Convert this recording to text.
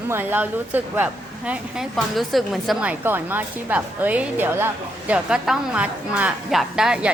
เหมือนเรารู้สึกแบบให้ความรู้สึกเหมือนสมัยก่อนมากที่แบบ เอ้ย เดี๋ยวก็ต้องมาอยากได้อยาก